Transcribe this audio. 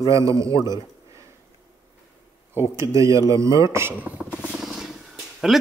Random order. Och det gäller merchen.